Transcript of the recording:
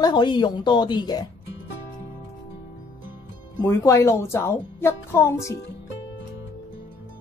咧可以用多啲嘅。玫瑰露酒1湯匙。